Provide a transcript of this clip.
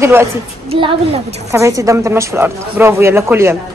دلوقتي؟ اللعبة اللعبة دي. طب هاتي ده ما ترماش في الأرض. برافو، يلا كل يلا.